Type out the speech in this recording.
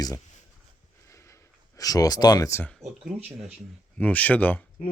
Що останеться? Откручена чи ні? Ну, ще да.